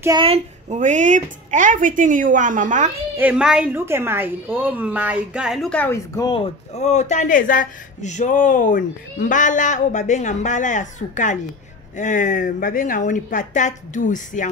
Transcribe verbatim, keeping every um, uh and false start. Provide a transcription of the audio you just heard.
Can ripped everything you want, mama. Hey, mine, look at mine. Oh my God, look how it's gold. Oh, tande eza jaune. Mbala, oh, babenga mbala ya sukali. Eh, babenga oni patate douce.